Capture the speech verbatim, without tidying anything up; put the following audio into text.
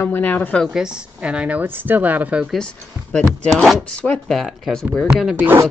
Went out of focus, and I know it's still out of focus, but don't sweat that because we're gonna be looking.